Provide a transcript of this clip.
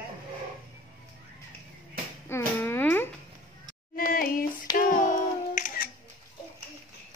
Nice.